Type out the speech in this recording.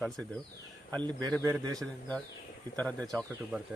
ಕಳಿಸಿದ್ದೆವು. ಅಲ್ಲಿ ಬೇರೆ ಬೇರೆ ದೇಶದಿಂದ ಈ ಥರದ್ದೇ ಚಾಕ್ಲೇಟ್ ಬರ್ತದೆ.